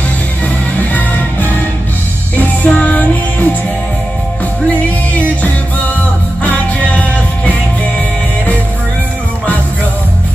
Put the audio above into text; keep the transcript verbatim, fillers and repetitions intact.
It's unintelligible. I just can't get it through my skull.